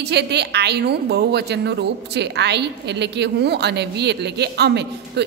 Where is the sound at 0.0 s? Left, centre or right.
Right.